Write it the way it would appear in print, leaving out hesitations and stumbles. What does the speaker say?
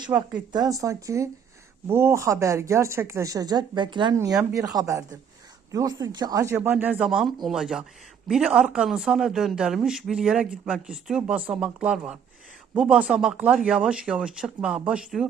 Vakitte sanki bu haber gerçekleşecek, beklenmeyen bir haberdir. Diyorsun ki acaba ne zaman olacak? Biri arkanı sana döndürmüş, bir yere gitmek istiyor, basamaklar var. Bu basamaklar yavaş yavaş çıkmaya başlıyor.